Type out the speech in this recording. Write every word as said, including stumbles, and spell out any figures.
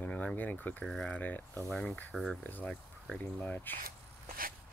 And I'm getting quicker at it. The learning curve is like pretty much.